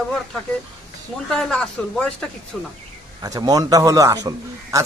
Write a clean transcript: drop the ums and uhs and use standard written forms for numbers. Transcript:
ব্যবহার থাকে, মনটা হলো আসল, বয়সটা কিচ্ছু না। আচ্ছা, মনটা হলো আসল।